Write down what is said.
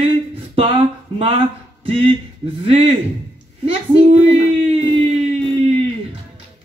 Déspermatisé. Merci. Oui.